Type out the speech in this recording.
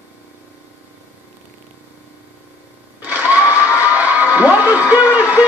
What the Spirit.